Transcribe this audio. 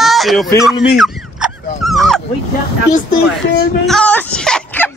Still feeling me? You still feeling me? Oh, shit.